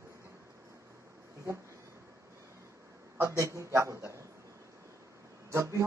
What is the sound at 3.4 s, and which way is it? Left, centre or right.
Speech, right.